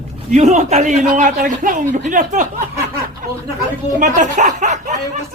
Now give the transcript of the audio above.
Yun ang talino nga talaga ng unggoy na to. Oh, nakalimutan. Mata. Ayaw.